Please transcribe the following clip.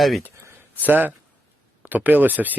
Це топилося всі.